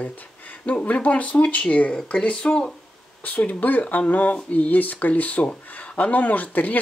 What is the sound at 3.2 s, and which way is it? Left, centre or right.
Speech, left.